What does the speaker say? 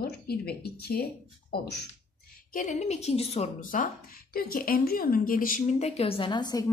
1 ve 2 olur. Gelelim ikinci sorumuza. Diyor ki embriyonun gelişiminde gözlenen segment